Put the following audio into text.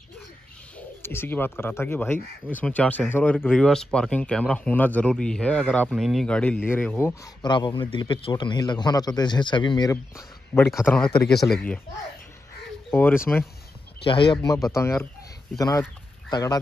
इसी की बात कर रहा था कि भाई इसमें 4 सेंसर और एक reverse parking camera होना ज़रूरी है। अगर आप नई नई गाड़ी ले रहे हो और आप अपने दिल पे चोट नहीं लगवाना चाहते, जैसे अभी मेरे बड़ी ख़तरनाक तरीके से लगी है। और इसमें क्या है अब मैं बताऊं यार, इतना तगड़ा।